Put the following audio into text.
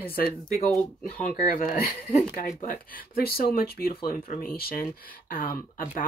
It's a big old honker of a guidebook, but there's so much beautiful information about